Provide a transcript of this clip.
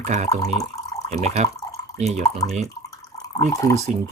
กาตรงนี้เห็นไหมครับ นี่หยดตรงนี้ นี่คือสิ่ง